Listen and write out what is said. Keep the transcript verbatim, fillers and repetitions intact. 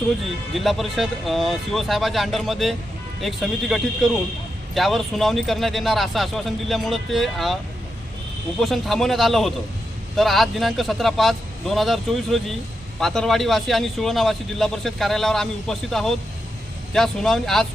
रोजी जिल्हा परिषद सी ओ साहेबाच्या अंडरमध्ये एक समिती गठीत करून त्यावर सुनावणी करण्यात येणार असं आश्वासन दिल्यामुळं ते अ, उपोषण थांबवण्यात आलं होतं. तर आज दिनांक सतरा पाच दोन हजार चोवीस रोजी पाथरवाडीवासी आणि शिळोणावासी जिल्हा परिषद कार्यालयावर आम्ही उपस्थित आहोत. त्या सुनावणी आज.